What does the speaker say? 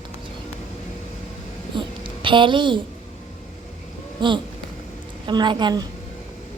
นี่แพรรี่ นี่ ทำอะไรกัน